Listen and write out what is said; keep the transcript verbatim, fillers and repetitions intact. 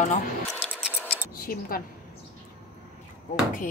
เนาะ ชิมก่อน โอเค